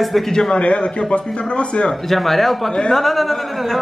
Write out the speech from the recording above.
Esse daqui de amarelo aqui, eu posso pintar pra você, ó. De amarelo? Pode pintar. Não, não, não, não, não, não, não.